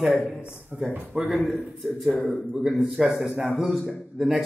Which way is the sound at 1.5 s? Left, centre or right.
Centre.